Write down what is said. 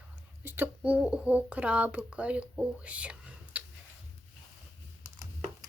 Ось такого крабика якогось.